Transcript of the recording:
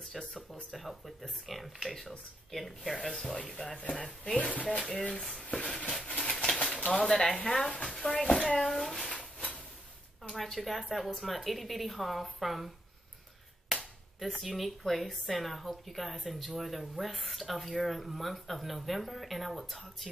It's just supposed to help with the skin, facial skin care as well, you guys. And I think that is all that I have right now. All right, you guys, that was my itty bitty haul from this unique place, and I hope you guys enjoy the rest of your month of November, and I will talk to you.